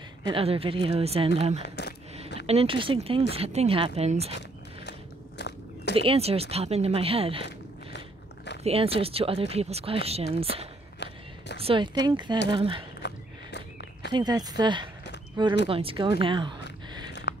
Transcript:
In other videos, and an interesting thing happens. The answers pop into my head. The answers to other people's questions. So I think that's the road I'm going to go now.